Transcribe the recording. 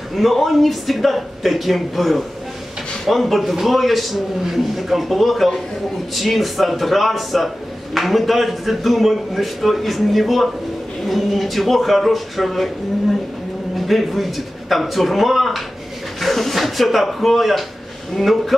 Но он не всегда таким был. Он был двоечником, плохо учился, дрался. Мы даже думали, что из него ничего хорошего не выйдет. Там тюрьма, все такое. Ну.